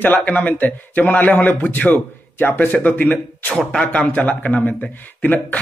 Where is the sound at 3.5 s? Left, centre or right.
Centre.